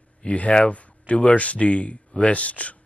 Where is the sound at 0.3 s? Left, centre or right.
Left.